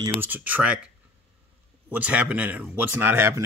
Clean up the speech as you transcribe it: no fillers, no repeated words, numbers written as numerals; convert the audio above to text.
Use to track what's happening and what's not happening.